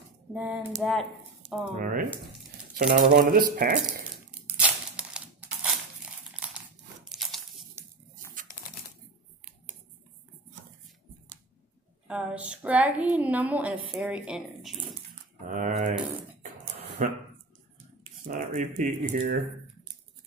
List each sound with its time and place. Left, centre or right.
0.3 s a woman's voice: centre
1.4 s squish: right
1.8 s speech: right
3.8 s a sound: centre
6.4 s crumpling: centre
7.1 s a sound: centre
8.5 s typewriter: left
12.1 s a woman's voice: centre
15.4 s speech: right
17.0 s speech: right
18.2 s speech: right